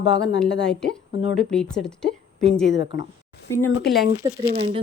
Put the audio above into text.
ഭാഗം നല്ലതായിട്ട് ഒന്നുകൂടി പ്ലീറ്റ്സ് എടുത്തിട്ട് പിൻ ചെയ്ത് വെക്കണം. പിന്നെ നമുക്ക് ലെങ്ത്ത് എത്രയാണ് വേണ്ടത്.